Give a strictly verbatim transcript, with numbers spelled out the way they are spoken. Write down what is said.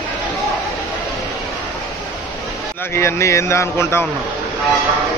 నాకు ఇవన్నీ ఏందా అనుకుంటా ఉన్నాం.